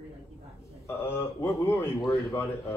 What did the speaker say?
We weren't really worried about it.